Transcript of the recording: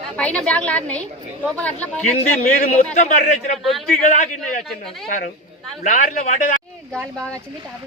పైన బ్యాగులు ఆరినాయి, లోపల అట్లా కింది మీది మొత్తం బర్రెచ్చిన కొద్దిగా దాకింది వచ్చింది సారు లారీలో పడ్డదా. గాలి బాగా వచ్చింది. టాపులు.